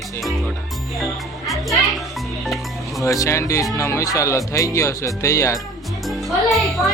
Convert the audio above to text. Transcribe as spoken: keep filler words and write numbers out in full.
છે થોડા. હવે સેન્ડવિચનો મસાલો થઈ ગયો છે તૈયાર.